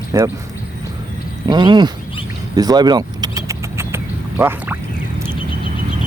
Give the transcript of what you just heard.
ครับ สิซอยพี่น้อง ว้า